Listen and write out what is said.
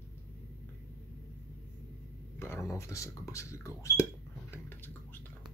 But I don't know if the succubus is a ghost. I don't think that's a ghost.